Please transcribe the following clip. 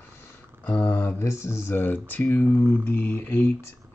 This is a 2d8.